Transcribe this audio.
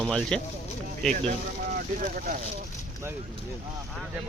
માલ છે એકદમ.